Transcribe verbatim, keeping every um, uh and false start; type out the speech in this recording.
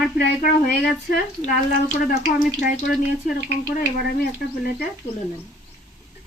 আর fry করা হয়ে গেছে, লাল লাল করে দেখো আমি ফ্রাই করে নিয়েছি এরকম করে। এবার আমি একটা প্লেটে তুলে নেব।